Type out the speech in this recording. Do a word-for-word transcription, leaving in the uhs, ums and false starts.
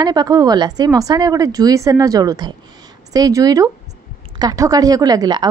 ପାଖକୁ ଗଲା। ସେଇ ମଶାଣିରେ ଗୋଟେ ଜୁଇ ସେନ ଜଳୁଥାଏ। ସେଇ ଜୁଇରୁ କାଠ କାଢ଼ିବାକୁ ଲାଗିଲା। ଆଉ।